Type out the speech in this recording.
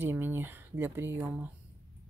Времени для приема.